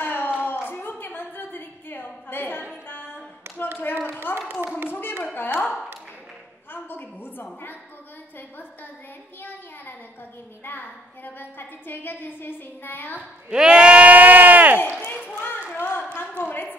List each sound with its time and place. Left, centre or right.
0.0 s a sound: left
2.7 s music: left
3.4 s clapping: right
4.4 s speech: right
4.8 s a sound: left
5.2 s speech: left
6.7 s a woman's voice: left
10.6 s a woman's voice: left
13.5 s speech: centre; by 14.8 s right
15.0 s a sound: left
16.2 s speech: left